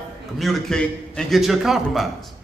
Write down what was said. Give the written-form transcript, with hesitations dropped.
Communicate and get your compromise.